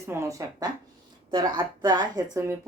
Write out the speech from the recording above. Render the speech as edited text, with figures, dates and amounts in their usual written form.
म्हणू शकता. तर आत्ता ह्याचं मी.